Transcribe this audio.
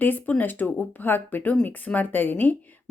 Tea ಸ್ಪೂನಷ್ಟು ಉಪ್ಪು ಹಾಕಿಬಿಟ್ಟು ಮಿಕ್ಸ್ ಮಾಡ್ತಾಯಿದ್ದೀನಿ.